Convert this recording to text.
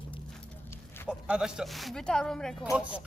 O, a weź to. Wytarłem ręką oko.